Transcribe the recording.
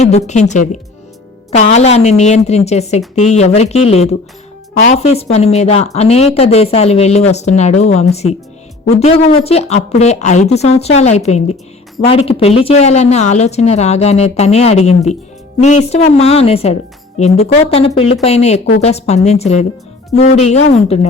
దుఃఖించేది. కాలాన్ని నియంత్రించే శక్తి ఎవరికీ లేదు. ఆఫీస్ పని మీద అనేక దేశాలు వెళ్ళి వస్తున్నాడు వంశీ. ఉద్యోగం వచ్చి అప్పుడే 5 సంవత్సరాలు అయిపోయింది. వాడికి పెళ్లి చేయాలన్న ఆలోచన రాగానే తనే అడిగింది. నీ ఇష్టమమ్మా అనేశాడు. ఎందుకో తన పెళ్లిపైన ఎక్కువగా స్పందించలేదు. మూడీగా ఉంటున్నాడు.